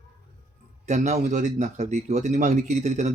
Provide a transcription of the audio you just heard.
त्यांना उमेदवारी नाकारली किंवा त्यांनी मागणी केली तरी त्यांना.